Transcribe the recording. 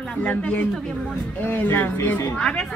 El ambiente. El ambiente.